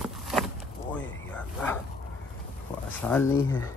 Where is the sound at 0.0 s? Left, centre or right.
Centre.